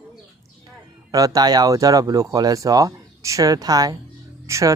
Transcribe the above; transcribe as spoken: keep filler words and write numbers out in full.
အဲ့တော့တာယာကိုကျတော့ဘယ်လိုခေါ်လဲဆိုတော့ 车胎车。